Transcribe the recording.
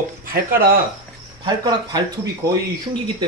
발가락 발톱이 거의 흉기기 때문에.